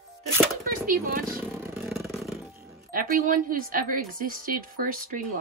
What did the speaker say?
This is the first speed launch. Everyone who's ever existed first stream.